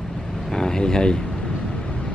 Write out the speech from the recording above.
Hei hei.